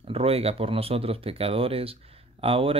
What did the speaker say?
ruega por nosotros pecadores, ahora